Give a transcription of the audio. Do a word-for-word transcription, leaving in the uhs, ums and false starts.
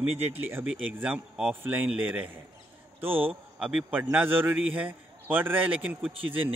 Immediately अभी exam offline ले रहे हैं। तो अभी पढ़ना ज़रूरी है, पढ़ रहे हैं लेकिन कुछ चीज़ें।